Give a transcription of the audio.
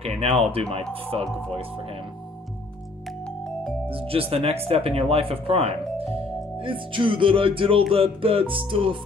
Okay, now I'll do my thug voice for him. This is just the next step in your life of crime. It's true that I did all that bad stuff,